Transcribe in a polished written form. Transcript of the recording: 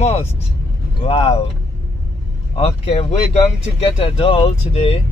Most. Wow. Okay, we're going to get a doll today.